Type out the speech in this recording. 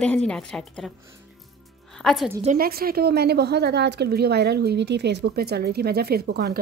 हैं जी next hack की तरफ। अच्छा जी, जो नेक्स्ट हैक है वो मैंने बहुत ज़्यादा आजकल वीडियो वायरल हुई हुई थी, फेसबुक पे चल रही थी। मैं जब फेसबुक ऑन।